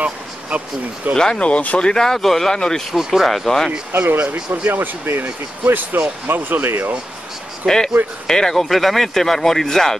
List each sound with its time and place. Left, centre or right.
1.1 s speech: centre
1.4 s speech: left
1.9 s speech: centre
2.9 s speech: centre
4.1 s speech: right
7.6 s speech: centre